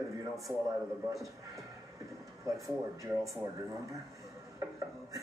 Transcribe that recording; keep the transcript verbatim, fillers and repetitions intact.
If you don't fall out of the bus. Like Ford, Gerald Ford, remember?